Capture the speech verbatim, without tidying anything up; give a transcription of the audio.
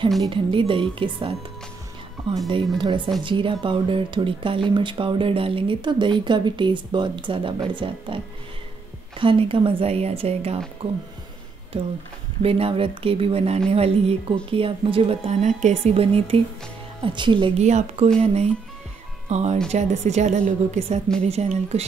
ठंडी ठंडी दही के साथ। और दही में थोड़ा सा जीरा पाउडर, थोड़ी काली मिर्च पाउडर डालेंगे तो दही का भी टेस्ट बहुत ज़्यादा बढ़ जाता है, खाने का मज़ा ही आ जाएगा आपको। तो बिना व्रत के भी बनाने वाली ये कोकी आप मुझे बताना कैसी बनी थी, अच्छी लगी आपको या नहीं। और ज़्यादा से ज़्यादा लोगों के साथ मेरे चैनल को।